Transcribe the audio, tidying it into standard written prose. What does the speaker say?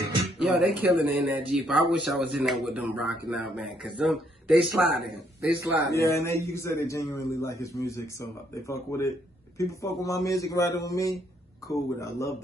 Yo, they killing it in that Jeep. I wish I was in there with them rocking out, man, because them, they sliding. They sliding. Yeah, and you can say they genuinely like his music, so they fuck with it. People fuck with my music, riding with me, cool with it. I love